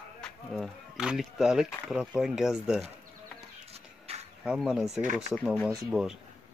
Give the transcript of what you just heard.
50 talik propan gazda. Hamma narsaga ruxsatnomasi bor.